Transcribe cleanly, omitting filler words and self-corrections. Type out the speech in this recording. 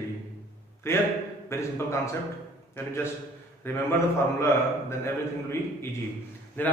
Clear? Very simple concept. When you just remember the formula, then everything will be easy. Then.